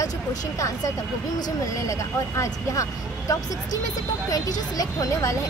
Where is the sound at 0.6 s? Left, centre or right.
Left.